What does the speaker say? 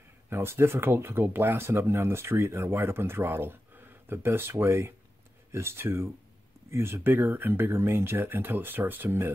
Now it's difficult to go blasting up and down the street at a wide open throttle. The best way is to use a bigger and bigger main jet until it starts to miss.